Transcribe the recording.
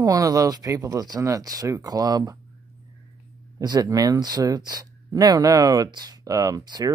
One of those people that's in that suit club? Is it men's suits? No, it's